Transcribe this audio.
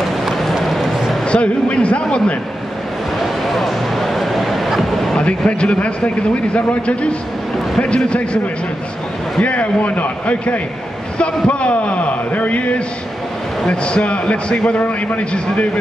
So who wins that one then? I think Pendulum has taken the win. Is that right, judges? Pendulum takes the win. Yeah, why not? Okay, Thumper! There he is. Let's see whether or not he manages to do a bit.